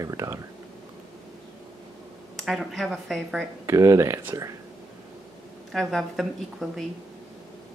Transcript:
Favorite daughter? I don't have a favorite. Good answer. I love them equally.